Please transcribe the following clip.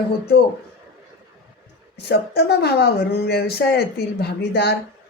होतो. सप्तम भावावरून व्यवसायातील भागीदार.